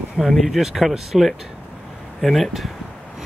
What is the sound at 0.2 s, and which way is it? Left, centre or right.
Speech, centre.